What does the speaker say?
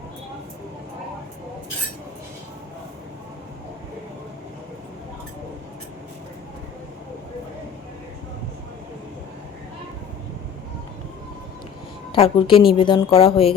ঠাকুরকে নিবেদন করা হয়ে।